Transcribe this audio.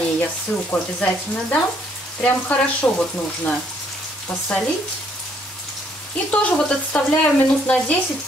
Я ссылку обязательно дам. Прям хорошо вот нужно посолить. И тоже вот отставляю минут на 10.